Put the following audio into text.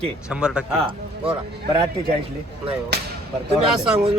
100%. हा. बोला. बरं, 48ले. नाही हो. बरं. तुम्ही आज सांगू.